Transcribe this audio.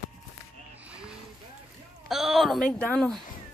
Oh, the McDonald's.